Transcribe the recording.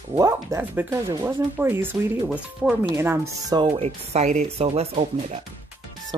Well, that's because it wasn't for you, sweetie. It was for me, and I'm so excited. So let's open it up. So